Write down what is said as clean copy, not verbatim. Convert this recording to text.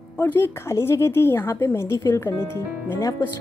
और जो एक खाली जगह थी यहाँ पे मेहंदी फिल करनी थी। मैंने आपको।